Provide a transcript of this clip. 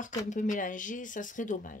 Un peu mélangé, ça serait dommage.